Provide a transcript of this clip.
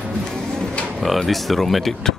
This is the Romantic.